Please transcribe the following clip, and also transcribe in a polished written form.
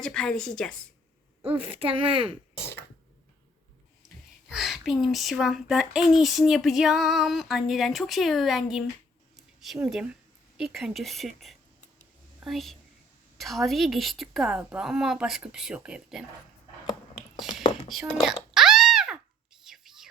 Paylaşacağız. Uf, tamam. Benim Şivan, ben en iyisini yapacağım. Anneden çok şey öğrendim. Şimdi ilk önce süt. Ay, tarihi geçtik galiba ama başka bir şey yok evde. Sonra aa!